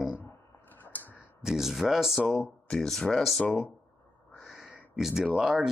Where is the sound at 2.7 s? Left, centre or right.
Centre.